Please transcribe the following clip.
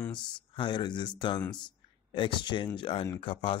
High resistance, exchange and capacitor.